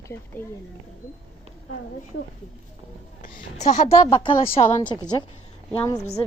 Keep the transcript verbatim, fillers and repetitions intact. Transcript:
Köfte yiyelim diyorum. Arada şu. Taha da bakkal aşağılarını çekecek. Yalnız bize.